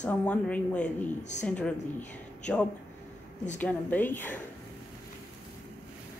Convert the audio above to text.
So I'm wondering where the center of the job is going to be.